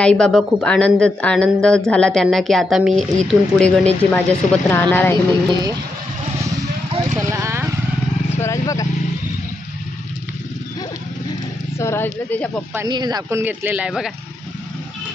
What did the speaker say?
आई बाबा खूप आनंद आनंद झाला त्यांना की आता मी इथून पुढे गणेशजी माझ्यासोबत राहणार आहे म्हणून. चला स्वराज बघा, स्वराजला त्याच्या पप्पांनी झाकून घेतलेलं आहे बघा.